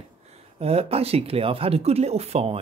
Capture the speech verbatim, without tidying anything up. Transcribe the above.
Uh, basically, I've had a good little find.